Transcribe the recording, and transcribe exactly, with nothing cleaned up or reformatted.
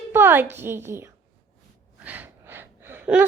Чіпать її. На.